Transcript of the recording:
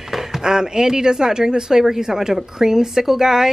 Andy does not drink this flavor. He's not much of a creamsicle guy.